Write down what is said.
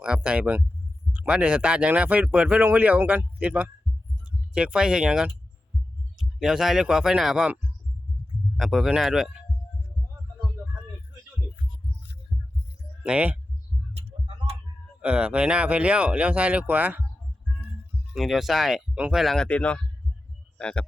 ครับไทยเบิ่ง บ้านเดี๋ยวสตาร์ทอย่างนะไฟเปิดไฟลงไฟเลี้ยวกันติดปะ เช็คไฟเช็คอย่างกัน เลี้ยวซ้ายเลี้ยวขวาไฟหน้าพร้อม เปิดไฟหน้าด้วย ไหน เออไฟหน้าไฟเลี้ยวเลี้ยวซ้ายเลี้ยวขวา นี่เลี้ยวซ้ายลงไฟหลังก็ติดเนาะ ก็